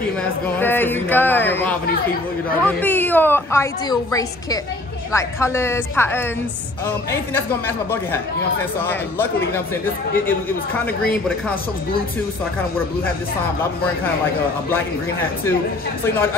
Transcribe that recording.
Mask on. There you go. I'm out here robbing these people, you know what I mean? What would be your ideal race kit? Like colours, patterns? Anything that's gonna match my bucket hat, you know what I'm saying? So luckily, you know what I'm saying, it was kind of green, but it kind of shows blue too, so I kind of wore a blue hat this time, but I've been wearing kind of like a black and green hat too. So, you know, I